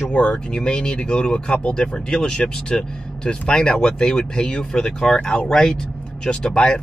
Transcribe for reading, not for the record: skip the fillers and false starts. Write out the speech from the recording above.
Work, and you may need to go to a couple different dealerships to find out what they would pay you for the car outright, just to buy it.